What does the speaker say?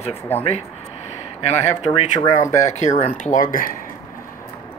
It for me. And I have to reach around back here and plug.